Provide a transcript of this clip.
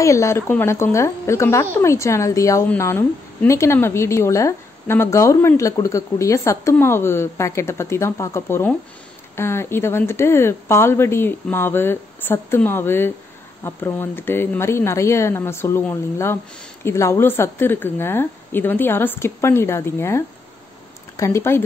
எல்லாருக்கும் வணக்கங்க. Welcome back to my channel தியாவும் நானும். இன்றைக்கி நம்ம வீடியோவில் நம்ம கவர்மெண்ட்டில் கொடுக்கக்கூடிய சத்து மாவு பேக்கெட்டை பற்றி தான் பார்க்க போகிறோம். இதை வந்துட்டு பால்வடி மாவு, சத்து மாவு, அப்புறம் வந்துட்டு இந்த மாதிரி நிறைய நம்ம சொல்லுவோம் இல்லைங்களா. இதில் அவ்வளோ சத்து இருக்குங்க. இது வந்து யாரும் ஸ்கிப் பண்ணிடாதீங்க, கண்டிப்பாக இது.